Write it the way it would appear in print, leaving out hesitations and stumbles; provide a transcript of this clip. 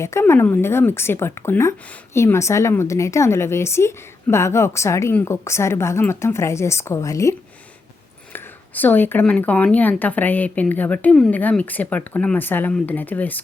మనం ముందుగా మిక్సీ పట్టుకున్న ఈ మసాలా ముద్దనైతే అందులో వేసి బాగా ఒకసారి ఇంకొకసారి బాగా మొత్తం ఫ్రై చేసుకోవాలి. సో ఇక్కడ మనకి ఆనియన్ అంతా ఫ్రై అయిపోయింది కాబట్టి ముందుగా మిక్సీ పట్టుకున్న మసాలా ముద్దనైతే వేసుకోవాలి.